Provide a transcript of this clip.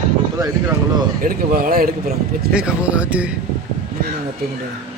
இப்போதான் எடுக்கிறாங்களோ? எடுக்க போகிறாங்களா? எடுக்க போகிறாங்க. ஏய் கபாத்து. நாங்கள் போய் மாட்டோம்.